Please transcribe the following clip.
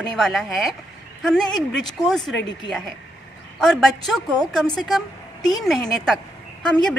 होने वाला है, हमने एक bridge course ready किया है और बच्चों को कम से कम 3 महीने तक हम ये।